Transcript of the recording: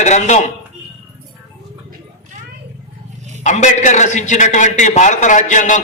గ్రంథం అంబేద్కర్ రచించినటువంటి భారత రాజ్యాంగం.